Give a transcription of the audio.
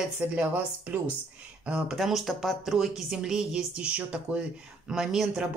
Для вас плюс, потому что по тройке земли есть еще такой момент.